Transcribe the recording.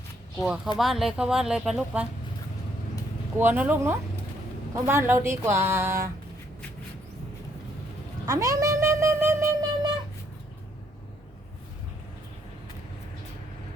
กลัวเข้าบ้านเลยเข้าบ้านเลยไปลูกไป กลัวนะลูกเนาะ เข้าบ้านเราดีกว่า อ่ะแม่แม่แม่แม่แม่แม่แม่แม่